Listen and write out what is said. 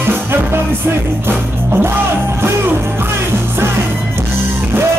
Everybody sing. 1, 2, 3, sing. Yeah.